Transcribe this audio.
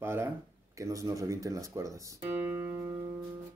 para que no se nos revienten las cuerdas.